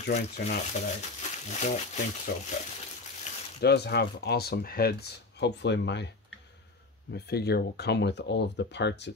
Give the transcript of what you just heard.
Joints or not, but I don't think so. But it does have awesome heads. Hopefully my figure will come with all of the parts.